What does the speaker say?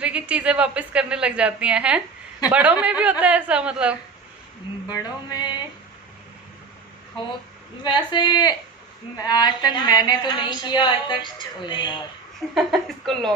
की चीजें वापस करने लग जाती हैं। बड़ों में भी होता है ऐसा? मतलब बड़ों में हो वैसे आज तक मैंने तो नहीं किया आज तक। ओ यार। इसको।